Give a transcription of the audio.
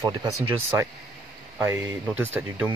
For the passenger side, I noticed that you don't